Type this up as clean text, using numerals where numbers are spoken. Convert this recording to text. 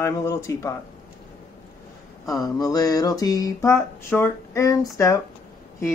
I'm a little teapot. I'm a little teapot, short and stout.